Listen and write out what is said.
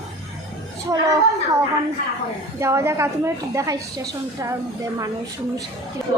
চলো, এখন যাওয়া যাক। আর তোমরা একটু দেখাই স্টেশনটার মধ্যে মানুষ উনুষ।